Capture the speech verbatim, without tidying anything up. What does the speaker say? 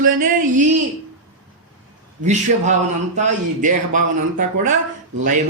ఈ విశ్వభావన అంతా, ఈ దేహ భావన అంతా కూడా లయం.